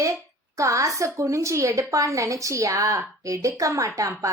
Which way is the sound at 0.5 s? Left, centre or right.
Right.